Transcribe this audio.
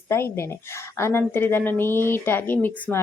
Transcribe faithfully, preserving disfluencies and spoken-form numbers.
ಇದ್ದೇನೆ. ಆನಂತರ ಇದನ್ನು ನೀಟಾಗಿ ಮಿಕ್ಸ್.